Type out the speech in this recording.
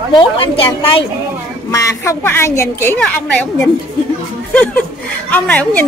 Bốn anh chàng Tây mà không có ai nhìn, chỉ có ông này ông nhìn. Ông này ông nhìn.